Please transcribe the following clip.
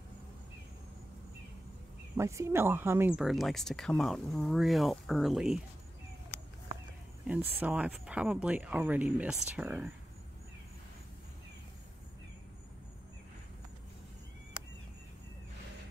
My female hummingbird likes to come out real early, and so I've probably already missed her.